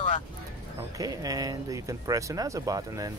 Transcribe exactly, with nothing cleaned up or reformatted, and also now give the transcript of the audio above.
Okay, and you can press another button and